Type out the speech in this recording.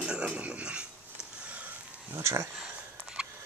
You want to try?